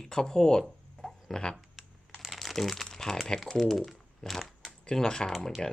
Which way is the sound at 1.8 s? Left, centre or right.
Centre.